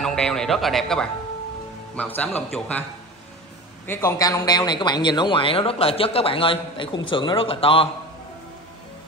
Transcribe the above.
Cannondale này rất là đẹp các bạn, màu xám lông chuột ha. Cái con Cannondale này các bạn nhìn ở ngoài nó rất là chất các bạn ơi, tại khung sườn nó rất là to.